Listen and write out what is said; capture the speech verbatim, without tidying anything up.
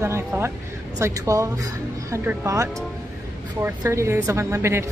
Than I thought. It's like twelve hundred baht for thirty days of unlimited.